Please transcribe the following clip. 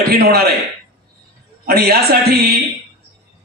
कठीण होणार आहे आणि यासाठी.